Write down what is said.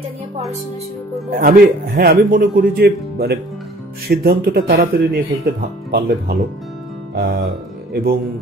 এটা নিয়ে পড়াশোনা শুরু করব। আমি মনে করি যে মানে সিদ্ধান্তটা তাড়াতাড়ি নিয়ে ফেলতে পারলে ভালো, এবং